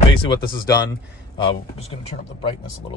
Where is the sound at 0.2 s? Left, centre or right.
Centre.